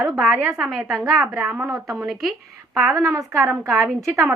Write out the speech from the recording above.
భార్యా సమేతంగా ఆ బ్రాహ్మణోత్తమునికి పాద నమస్కారం కావించి తమ